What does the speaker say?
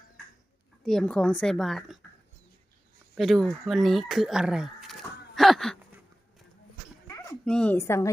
เตรียมของใส่บาตร ไปดูวันนี้คืออะไร นี่สังข